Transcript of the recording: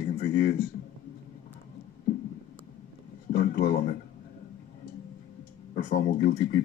Him for years. Don't dwell on it. There are far more guilty people.